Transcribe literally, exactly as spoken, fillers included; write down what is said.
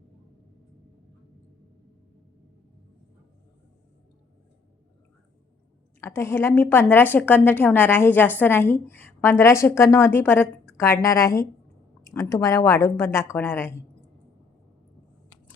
आता ह्याला मी पंधरा सेकंद ठेवणार आहे, जास्त नाही. पंधरा सेकंदमध्ये परत काढणार आहे आणि तुम्हाला वाढून पण दाखवणार आहे.